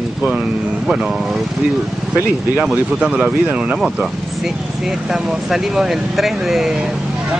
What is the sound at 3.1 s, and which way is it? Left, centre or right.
Speech, right.